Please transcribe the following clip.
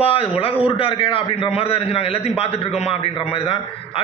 உலக உருட்டா இருக்கேடா அப்படின்ற மாதிரி தான் இருந்துச்சு. நாங்கள் எல்லாத்தையும் பார்த்துட்டு இருக்கோமா அப்படின்ற மாதிரி தான்.